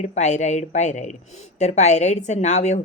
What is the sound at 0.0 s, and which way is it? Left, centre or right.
A woman's voice, left.